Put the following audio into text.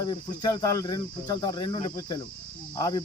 అవి పుస్తెల తాళ్ళు రెండు, పుస్తెల తాళ్ళు రెండు ఉండే పుస్తెలు అవి.